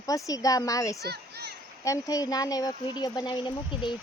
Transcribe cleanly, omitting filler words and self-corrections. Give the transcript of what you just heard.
પછી ગામ આવે છે. એમ થયું નાનો એવો વિડીયો બનાવીને મૂકી દઈ.